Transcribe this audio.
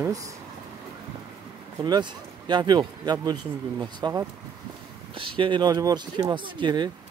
Xullas, gap yo'q, gap bo'lishi mumkin emas. Faqat qishga iloji boricha kelmaslik kerak.